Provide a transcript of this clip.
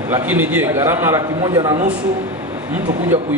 Lakini je, gharama 150,000 mtu kuja.